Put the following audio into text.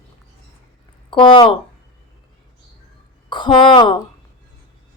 ক, খ।